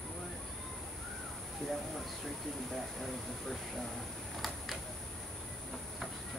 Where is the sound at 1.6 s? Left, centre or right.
Centre.